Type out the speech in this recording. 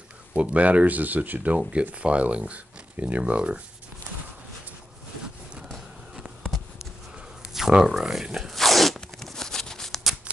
What matters is that you don't get filings in your motor. All right.